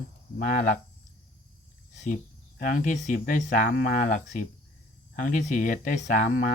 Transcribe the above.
มาหลัก 10ครั้งที่10ได้3มาหลัก10ครั้งที่11ได้3มา